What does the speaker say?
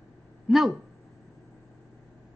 No.